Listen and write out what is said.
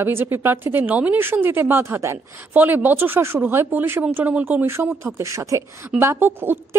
BJP প্রার্থীদের nomination দিতে বাধা দেন। ফলে বচসা শুরু হয় পুলিশ এবং তৃণমূল কর্মী সমর্থকদের সাথে। ব্যাপক।